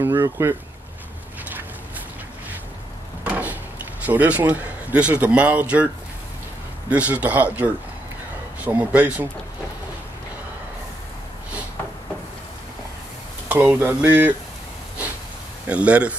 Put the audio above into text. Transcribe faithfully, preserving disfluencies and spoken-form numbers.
Real quick. So this one, this is the mild jerk. This is the hot jerk. So I'm gonna base them. Close that lid and let it.